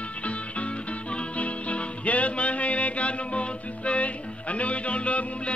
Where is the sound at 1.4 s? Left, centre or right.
Left.